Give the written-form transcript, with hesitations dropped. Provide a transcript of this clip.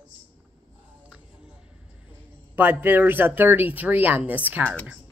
But there's a 33 on this card.